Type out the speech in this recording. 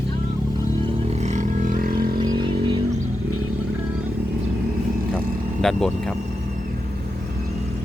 ครับด้านบนครับ